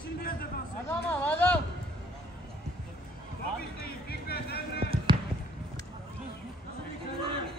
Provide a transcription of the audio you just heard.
Adam al adam.